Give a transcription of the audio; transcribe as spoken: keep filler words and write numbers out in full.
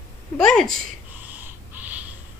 Butch.